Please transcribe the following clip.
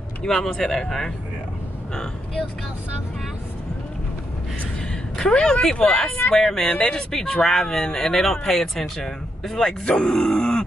You almost hit that car. Yeah. It was going so fast. Korean people, I swear, man, they just be driving and they don't pay attention. It's like zoom.